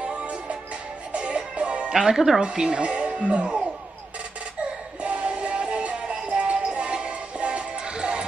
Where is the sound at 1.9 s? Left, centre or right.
Centre.